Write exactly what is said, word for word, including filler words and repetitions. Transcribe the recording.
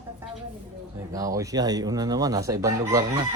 Ay, ako siya, ay una naman, nasa ibang lugar na.